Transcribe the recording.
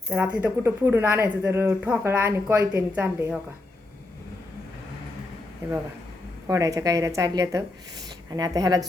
तर आता इथं कुठं फोडून आणायचं, तर ठोकळा आणि कोयत्याने चाललंय. हो का, हे बघा, फोडायच्या कायऱ्या चालल्या तर. आणि आता ह्याला.